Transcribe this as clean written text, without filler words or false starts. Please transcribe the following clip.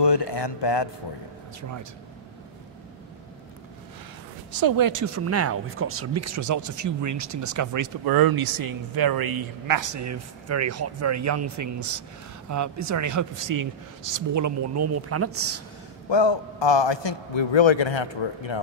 Good and bad for you. That's right. So where to from now? We've got sort of mixed results, a few really interesting discoveries, but we're only seeing very massive, very hot, very young things. Is there any hope of seeing smaller, more normal planets? Well, I think we're really going to have to,